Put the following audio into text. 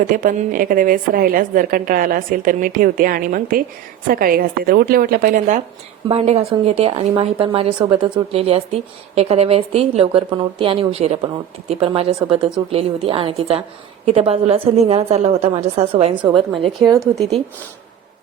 होते, पण एखाद्या वेळेस राहिल्यास जर कंटाळा आला असेल तर मी ठेवते आणि मग ते सकाळी घासते. तर उठले उठल्या पहिल्यांदा भांडे घासून घेते आणि माही पण माझ्यासोबतच उठलेली असती. एखाद्या वेळेस ती लवकर पण उठते आणि उशिरा पण उठते. ती पण माझ्यासोबतच उठलेली होती आणि तिचा इथं बाजूलाच धिंगाणा चालला होता माझ्या सासूबाईंसोबत, म्हणजे खेळत होती ती.